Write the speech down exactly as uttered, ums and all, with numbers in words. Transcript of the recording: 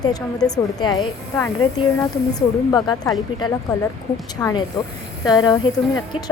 त्याच्यामध्ये सोडते आहे. पांढरे तीळ ना तुम्ही सोडून बघा, थालीपीठाला कलर खूप छान येतो. तर हे तुम्ही नक्की.